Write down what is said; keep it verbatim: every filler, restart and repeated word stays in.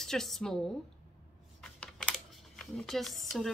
Extra small. And just sort of.